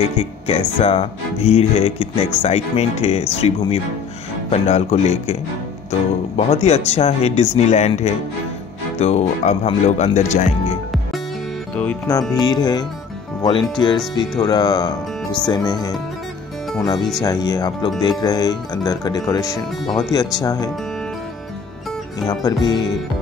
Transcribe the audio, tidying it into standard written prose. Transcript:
देखिए कैसा भीड़ है, कितना एक्साइटमेंट है श्रीभूमि पंडाल को लेके। तो बहुत ही अच्छा है, डिज्नीलैंड है। तो अब हम लोग अंदर जाएंगे। तो इतना भीड़ है, वॉलंटियर्स भी थोड़ा गुस्से में है, होना भी चाहिए। आप लोग देख रहे हैं अंदर का डेकोरेशन बहुत ही अच्छा है। यहाँ पर भी।